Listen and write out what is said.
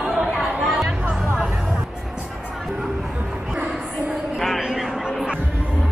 ใช่